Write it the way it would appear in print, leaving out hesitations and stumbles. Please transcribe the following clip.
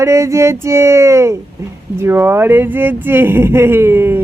এসেছে, জ্বর এসেছে।